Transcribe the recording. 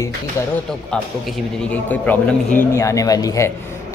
करो तो आपको किसी भी तरीके की कोई प्रॉब्लम ही नहीं आने वाली है।